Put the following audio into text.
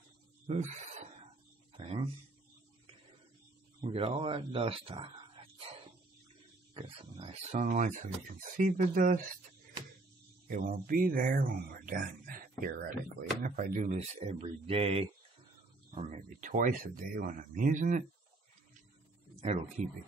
This thing, we get all that dust off of it. Got some nice sunlight so you can see the dust. It won't be there when we're done, theoretically. And if I do this every day, or maybe twice a day when I'm using it, it'll keep it.